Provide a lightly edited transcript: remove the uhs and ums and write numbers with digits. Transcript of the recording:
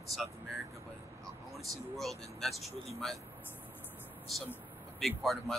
South America, but I want to see the world, and that's truly a big part of my